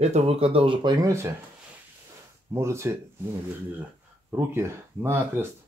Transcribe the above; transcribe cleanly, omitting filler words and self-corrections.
Это вы когда уже поймете, можете, не, лежи, лежи, руки накрест.